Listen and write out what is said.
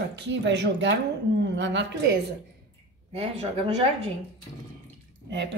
Aqui vai jogar na natureza, né? Joga no jardim. É, pra